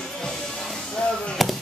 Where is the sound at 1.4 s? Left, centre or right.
Centre.